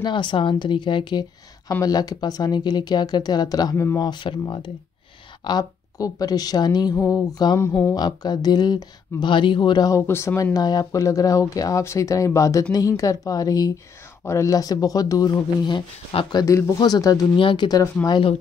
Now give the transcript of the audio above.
इतना आसान तरीका है कि हम अल्लाह के पास आने के लिए क्या करते हैं, अल्लाह ताला हमें माफ़ फरमा दे। आपको परेशानी हो, गम हो, आपका दिल भारी हो रहा हो, कुछ समझ ना आए, आपको लग रहा हो कि आप सही तरह इबादत नहीं कर पा रही और अल्लाह से बहुत दूर हो गई हैं, आपका दिल बहुत ज़्यादा दुनिया की तरफ माइल हो।